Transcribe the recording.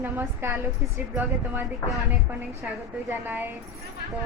নমস্কার, লক্ষ্মীশ্রী ব্লগে তোমাদেরকে অনেক অনেক স্বাগত জানাই। তো।